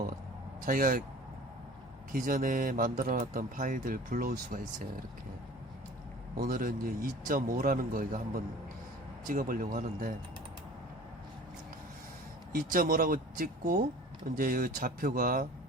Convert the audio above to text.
자기가 기존에 만들어놨던 파일들 불러올 수가 있어요. 이렇게 오늘은 이제 2.5라는 거 이거 한번 찍어 보려고 하는데, 2.5라고 찍고 이제 이 좌표가